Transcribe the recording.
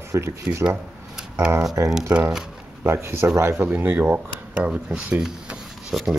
Friedrich Kiesler, and like his arrival in New York, we can see certainly.